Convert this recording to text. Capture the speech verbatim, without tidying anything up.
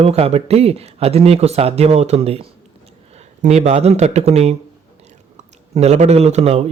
కాబట్టి అది నీకు సాధ్యమవుతుంది. నీ బాధను తట్టుకుని నిలబడగలుగుతున్నావు.